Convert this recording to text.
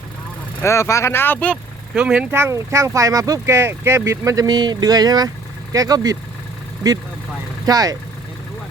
เออฝาคันเอาปุ๊บผมเห็นช่างไฟมาปุ๊บแกบิดมันจะมีเดือยใช่ไหมแกก็บิด บิด เพิ่มไฟ ใช่ เห็นรู้ว่า